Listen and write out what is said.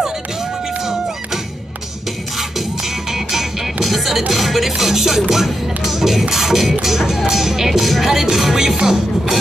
That's how they do it where they from. How they do it where you from?